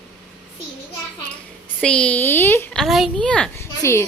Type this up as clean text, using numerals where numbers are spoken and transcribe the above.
สีนี้นะคะ สีอะไรเนี่ย สี